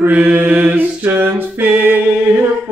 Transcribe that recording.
Christians fear.